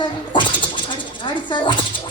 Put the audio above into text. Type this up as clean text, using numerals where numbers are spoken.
Arisani.